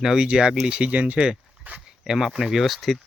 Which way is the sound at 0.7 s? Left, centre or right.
Right.